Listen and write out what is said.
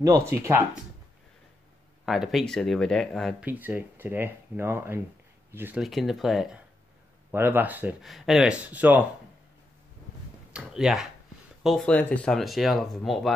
Naughty cat. I had a pizza the other day. I had pizza today, you know, and you're just licking the plate. What a bastard. Anyways, so, yeah. Hopefully this time next year I'll have a motorbike.